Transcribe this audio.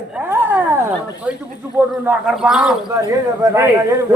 கைத்து புடிச்சு போட்டுருந்தா கருப்பா.